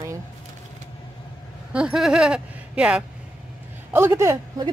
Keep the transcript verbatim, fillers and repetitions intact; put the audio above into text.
Yeah. Oh, look at the look at.